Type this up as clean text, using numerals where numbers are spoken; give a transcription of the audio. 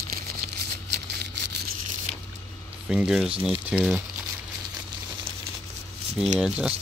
Fingers need to be just